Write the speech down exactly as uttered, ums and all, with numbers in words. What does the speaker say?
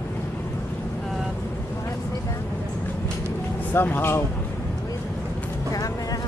Somehow. Camera.